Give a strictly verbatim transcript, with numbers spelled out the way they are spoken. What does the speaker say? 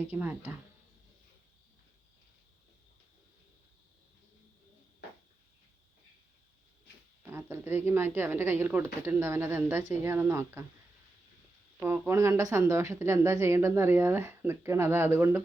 മാറ്റാം. പാത്രത്തിലേക്ക് മാറ്റി അവന്റെ കയ്യിൽ കൊടുത്തിട്ടുണ്ട്. അവനത് എന്താ ചെയ്യുകയെന്ന് നോക്കാം. പോപ്കോൺ കണ്ട സന്തോഷത്തിൽ എന്താ ചെയ്യേണ്ടതെന്ന് അറിയാതെ നിൽക്കണം. അത് അതുകൊണ്ട്.